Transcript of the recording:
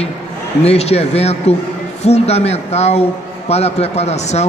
Neste evento fundamental para a preparação.